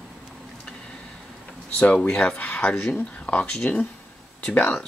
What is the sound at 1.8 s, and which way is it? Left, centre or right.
Speech, centre.